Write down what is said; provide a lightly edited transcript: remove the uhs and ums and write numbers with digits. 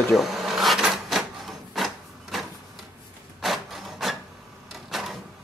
Yo.